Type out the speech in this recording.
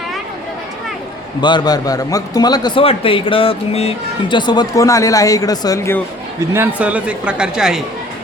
बर बर बर मग तुम्हाला कसं वाटतं इकडं? तुम्ही तुमच्यासोबत कोण आलेलं आहे इकडं सहल घेऊ? विज्ञान सहलच एक प्रकारचे आहे.